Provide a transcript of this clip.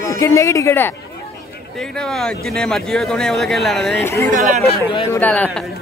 किन्ने की टिकट है? टिकट जिन्ने मर्जी होए, तुसें ओह्दा केह् लैना देना, इंटरव्यू लैना। झूटा लैना।